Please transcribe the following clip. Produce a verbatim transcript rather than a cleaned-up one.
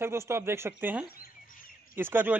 दोस्तों आप देख सकते हैं इसका जो।